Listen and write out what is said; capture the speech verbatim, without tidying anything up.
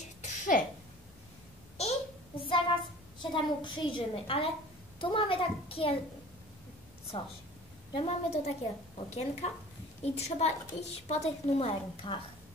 Trzy. I zaraz się temu przyjrzymy, ale tu mamy takie coś, że mamy tu takie okienka i trzeba iść po tych numerkach.